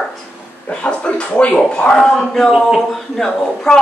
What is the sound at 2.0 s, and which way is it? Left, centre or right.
A man's voice, centre.